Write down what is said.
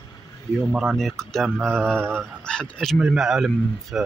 اليوم راني قدام أحد أجمل المعالم في.